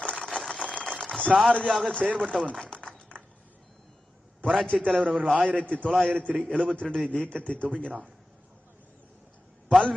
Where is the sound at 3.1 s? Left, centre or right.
Left.